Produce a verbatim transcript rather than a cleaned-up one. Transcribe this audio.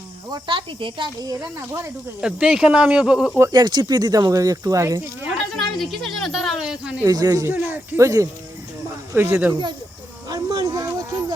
ও টাটিতে টাটি রান্না ঘরে ঢুকে গেছে। দেখে না, আমি ও- ও- ও- এক চিপিয়ে দিতাম ওকে একটু আগে। ওটার জন্য আমি যে কিসের জন্য দাঁড়াবো এখানে? এই যে, এই যে, ওই যে, ওই যে দেখো। আর মার।